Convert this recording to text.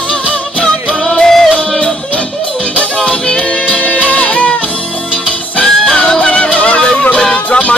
Oh, yeah, you gonna make me drop my